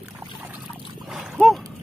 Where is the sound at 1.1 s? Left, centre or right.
Centre.